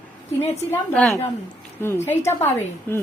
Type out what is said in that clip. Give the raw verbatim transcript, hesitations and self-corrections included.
কিনেছিলাম দশ হ্যাঁ। গ্রাম, হুম। সেইটা পাবে। হুম।